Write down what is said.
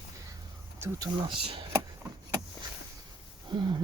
Тут у нас.